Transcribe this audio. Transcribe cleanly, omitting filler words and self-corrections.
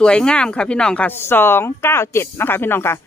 วยงามค่ะพี่น้องค่ะ297นะคะพี่น้องค่ะ